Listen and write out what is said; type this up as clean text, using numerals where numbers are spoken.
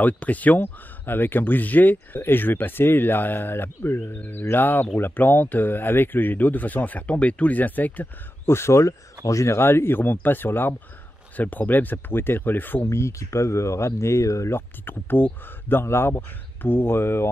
Haute pression avec un brise-jet et je vais passer l'arbre ou la plante avec le jet d'eau de façon à faire tomber tous les insectes au sol. En général, ils ne remontent pas sur l'arbre. Seul problème, ça pourrait être les fourmis qui peuvent ramener leur petit troupeau dans l'arbre pour